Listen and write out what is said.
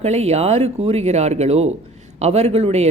யாரு கூறுகிறார்களோ அவர்களுடைய.